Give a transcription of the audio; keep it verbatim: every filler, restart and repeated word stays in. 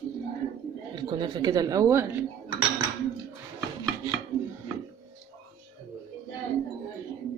الكنافة كده الأول.